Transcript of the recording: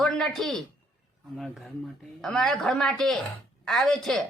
Road નથી. અમારા ઘર માટે. અમારા ઘર માટે આવે છે.